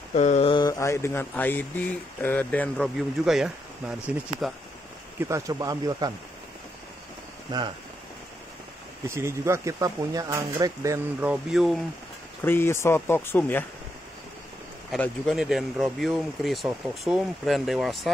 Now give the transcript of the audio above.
Dengan ID Dendrobium juga ya. Nah, di sini kita coba ambilkan. Nah, di sini juga kita punya anggrek Dendrobium chrysotoxum ya. Ada juga nih Dendrobium chrysotoxum plant dewasa.